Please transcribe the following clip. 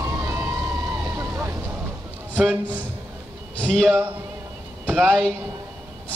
5, 4, 3,